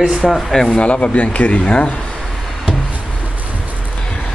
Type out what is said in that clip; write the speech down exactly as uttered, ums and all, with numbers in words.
Questa è una lavabiancheria.